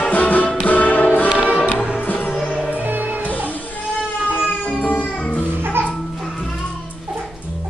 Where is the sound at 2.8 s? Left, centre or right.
Right.